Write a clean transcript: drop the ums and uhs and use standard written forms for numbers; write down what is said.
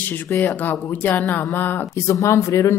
Agahabwa ubujyanama. Izo mpamvu rero.